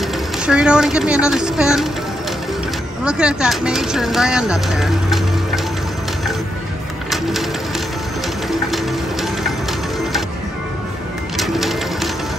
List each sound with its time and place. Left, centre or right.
0.5 s speech: centre
3.0 s speech: centre
8.5 s music: centre
11.3 s pigeon: centre